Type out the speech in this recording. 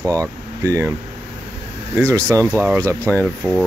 O'clock p.m. These are sunflowers I planted for